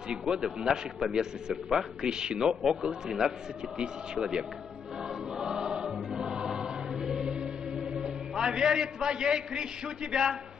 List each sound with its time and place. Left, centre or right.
0.1 s a man's voice: centre
5.4 s choir: right
10.1 s a man's voice: centre